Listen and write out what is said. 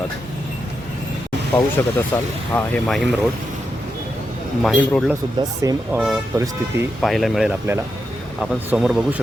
पाहू शकत असाल, हा आहे माहीम रोड. माहीम रोडला सुद्धा सेम परिस्थिती पाहायला मिळेल आपल्याला. आपण समोर बघू शकतो.